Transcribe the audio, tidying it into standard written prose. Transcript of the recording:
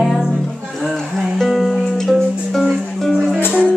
The rain.